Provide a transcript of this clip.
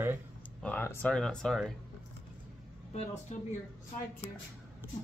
Well, sorry, not sorry. But I'll still be your sidekick.